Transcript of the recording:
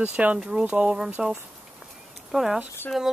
His tail and drools all over himself. Don't ask. Sit in the